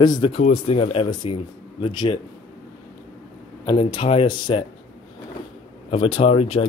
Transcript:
This is the coolest thing I've ever seen. Legit. An entire set of Atari Jaguar.